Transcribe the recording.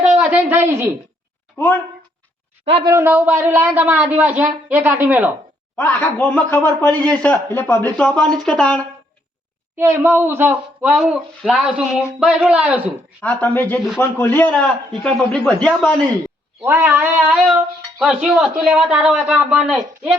વથઈને થઈ છે. કોણ? કા પેલું નવું બારું લાવે ને તમારા આદિવાસી, એ કાઢી મેલો. પણ આખા ગામમાં ખબર પડી જશે એટલે પબ્લિક તો આવવાની જ કે તાણ. તે એમાં હું છું, ઓય હું લાવ્યો છું, હું બૈરું લાવ્યો છું. આ તમે જે દુકાન ખોલી હે ને, એ કઈ પબ્લિક બધી આવવાની. ઓય આયો આયો, કશું વસ્તુ લેવા તારો હોય કાં આપવા નહીં. એ.